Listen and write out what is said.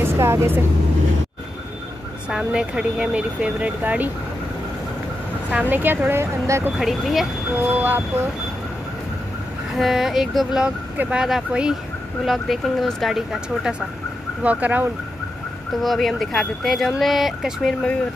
इसका आगे से। सामने खड़ी है मेरी फेवरेट गाड़ी, सामने क्या थोड़े अंदर को खड़ी हुई है वो। आप एक दो व्लॉग के बाद आप वही व्लॉग देखेंगे उस गाड़ी का छोटा सा वॉक अराउंड, तो वो अभी हम दिखा देते हैं जो हमने कश्मीर में भी।